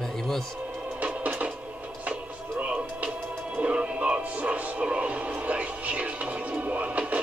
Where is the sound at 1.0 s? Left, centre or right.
Right.